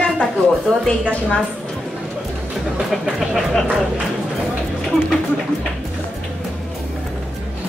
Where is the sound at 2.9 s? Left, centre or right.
Centre.